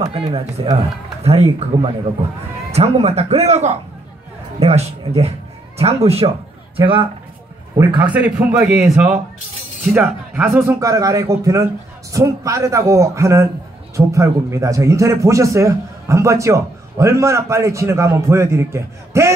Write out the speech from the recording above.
꺼내놔주세요. 다리 그것만 해갖고 장구만 딱 꺼내갖고 내가 이제 장구쇼. 제가 우리 각설이 품바계에서 진짜 다섯 손가락 아래 꼽히는 손 빠르다고 하는 조팔구입니다. 저 인터넷 보셨어요? 안 봤죠? 얼마나 빨리 치는가 한번 보여드릴게.